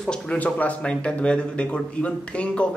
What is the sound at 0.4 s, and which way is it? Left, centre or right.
A man's voice, left.